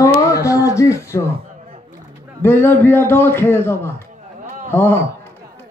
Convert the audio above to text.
তারা জিতছ, বেলার বিয়া দাওয়াত খেয়ে যাবা। হ্যাঁ।